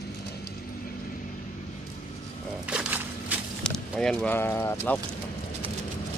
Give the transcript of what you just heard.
Nah, lumayan buat lauk.